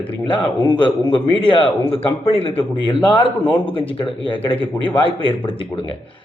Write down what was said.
இருக்கிறீங்களா? உங்கள் மீடியா, உங்கள் கம்பெனியில் இருக்கக்கூடிய எல்லாருக்கும் நோன்பு கஞ்சி கிடைக்கக்கூடிய வாய்ப்பை ஏற்படுத்தி கொடுங்க.